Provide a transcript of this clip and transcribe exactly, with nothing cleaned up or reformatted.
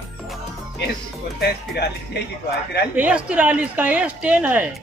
S बोलता है तिरालीस यही लिखवा है, तिरालीस। एस तिरालीस का एस टेन है।